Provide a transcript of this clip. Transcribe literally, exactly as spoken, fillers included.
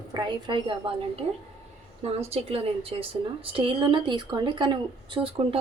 Fry fry కావాలంటే non స్టిక్లో నేను చేస్తున్నా. స్టీల్లోనే తీసుకోండి, కానీ చూసుకుంటూ.